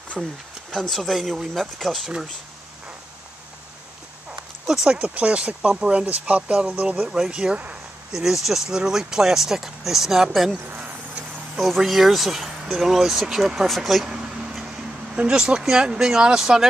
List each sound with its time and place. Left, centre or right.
0.2 s speech: centre
4.8 s speech: right
7.1 s speech: centre
8.1 s speech: centre
14.0 s a sound: centre
15.1 s speech: centre